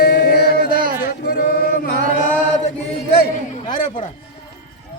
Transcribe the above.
सद्गुरु महाराज की जय. नारळ फोडा.